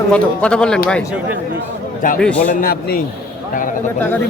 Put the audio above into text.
কত কত বললেন ভাই? বলেন না আপনি টাকার কথা বলেন।